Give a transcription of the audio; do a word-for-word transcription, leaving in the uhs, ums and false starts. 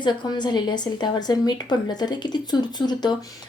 जखम झालेली असेल त्यावर जर मीठ पडलं तर ते किती चुरचुरतं.